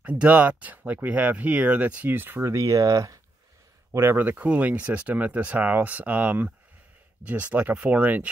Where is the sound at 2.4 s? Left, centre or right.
Right.